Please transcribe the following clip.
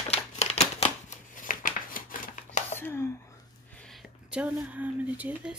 So, don't know how I'm going to do this.